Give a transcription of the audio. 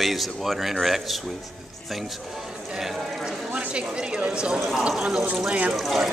Ways that water interacts with things. And if you want to take videos, I'll flip on the little lamp.